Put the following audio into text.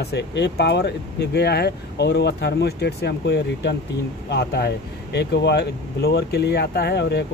से ये पावर गया है और वह थर्मोस्टेट से हमको ये रिटर्न 3 आता है, एक वह ब्लोअर के लिए आता है और एक।